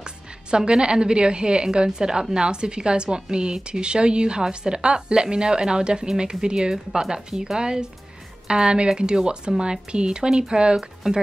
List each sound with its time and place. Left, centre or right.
0.5 s a woman's voice: right
11.0 s speech: centre